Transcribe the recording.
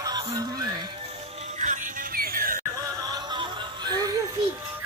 Move your feet.